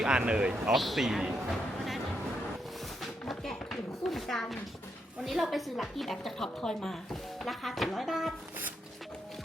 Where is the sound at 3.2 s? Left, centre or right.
Centre.